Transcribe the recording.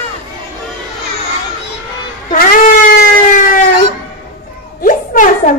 हाँ, इस मौसम।